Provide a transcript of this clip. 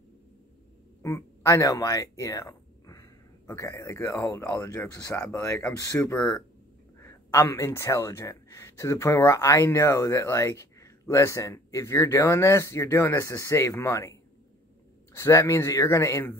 I know my, you know, okay, like, hold all the jokes aside, but, like, I'm intelligent to the point where I know that, like, listen, if you're doing this, you're doing this to save money. So that means that you're going to